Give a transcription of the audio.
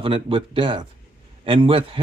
Covenant with death, and with